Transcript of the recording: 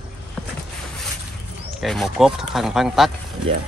Cây một cốt thân khoan tắc. Dạ.